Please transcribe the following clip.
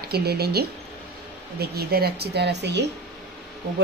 के ले लेंगे। देखिए इधर अच्छी तरह से ये।